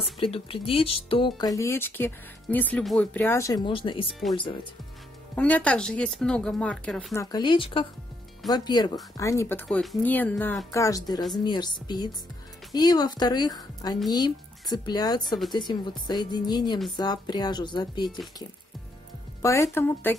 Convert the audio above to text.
Предупредить, что колечки не с любой пряжей можно использовать. У меня также есть много маркеров на колечках. Во-первых, они подходят не на каждый размер спиц. И во-вторых, они цепляются вот этим вот соединением за пряжу, за петельки. Поэтому